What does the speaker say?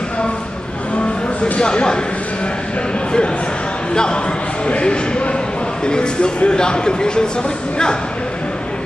We've got what? Fear, doubt, confusion. Can you instill fear, doubt, and confusion in somebody? Yeah.